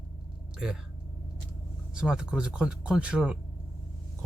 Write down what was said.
예, smart cruise control.